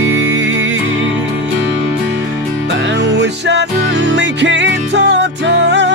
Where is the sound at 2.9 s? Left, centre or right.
Right.